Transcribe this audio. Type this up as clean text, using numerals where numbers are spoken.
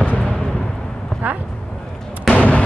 Tá?